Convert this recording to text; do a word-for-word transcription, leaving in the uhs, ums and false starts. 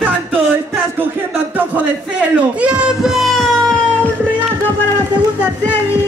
Tanto estás cogiendo antojo de celo. ¡Tiempo! Un ruidazo para la segunda semi.